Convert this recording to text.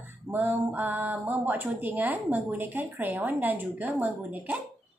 Membuat contengan menggunakan krayon dan juga menggunakan